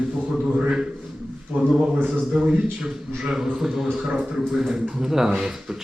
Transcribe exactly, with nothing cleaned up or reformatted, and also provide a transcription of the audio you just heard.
По ходу гри планували заздалегідь чи вже виходили з характеру поєдинку? Да.